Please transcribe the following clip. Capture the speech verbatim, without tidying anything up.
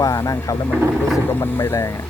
ว่านั่งขับแล้วมันรู้สึกว่ามันไม่แรงอะ